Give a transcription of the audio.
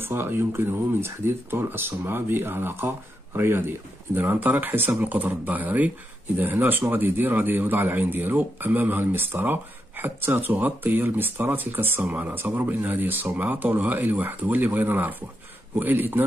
فيمكنه من تحديد طول الصومعة بعلاقة رياضية. إذا عن طريق حساب القطر الظاهري، إذا هنا شنو غادي يدير؟ غادي يوضع العين ديالو أمامها المسطرة حتى تغطي المسطرة تلك الصومعة. نعتبر بأن هذه الصومعة طولها L1 هو اللي بغينا نعرفوه، و L2.